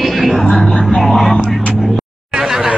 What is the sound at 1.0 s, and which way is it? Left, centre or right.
Vehicle, centre.